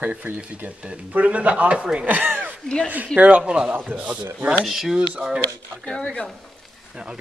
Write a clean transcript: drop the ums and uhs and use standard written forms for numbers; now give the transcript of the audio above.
Pray for you if you get bitten. Put him in the offering. Here, hold on. I'll do it. I'll do it. My shoes are like. There we go. Yeah, I'll